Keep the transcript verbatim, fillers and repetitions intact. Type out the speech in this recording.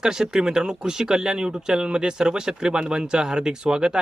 नमस्कार शेतकरी मित्रांनो, कृषी कल्याण यूट्यूब चॅनलमध्ये सर्व शेतकरी बांधवांचं हार्दिक स्वागत आहे.